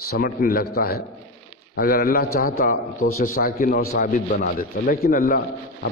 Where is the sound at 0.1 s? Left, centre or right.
Left.